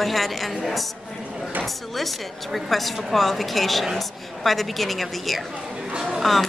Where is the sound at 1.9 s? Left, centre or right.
Centre.